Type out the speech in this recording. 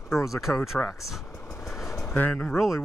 There was a CoTrax. And really,